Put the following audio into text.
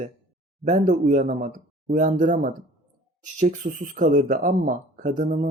Ben de uyanamadım, uyandıramadım. Çiçek susuz kalırdı amma kadınımın.